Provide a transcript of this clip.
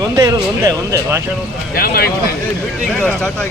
ಒಂದೇ ಇರೋದು, ಒಂದೇ ಒಂದೇ. Meeting start.